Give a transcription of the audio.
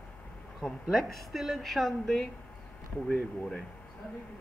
Complex دی لږ شان دی، خو ویې ګورئ.